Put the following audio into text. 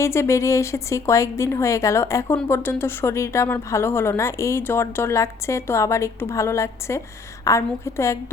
এই যে বেরিয়ে এসেছি কয়েকদিন হয়ে গেল, এখন পর্যন্ত শরীরটা আমার ভালো হলো না। এই জ্বর জ্বর লাগছে, তো আবার একটু ভালো লাগছে। আর মুখে তো একদম।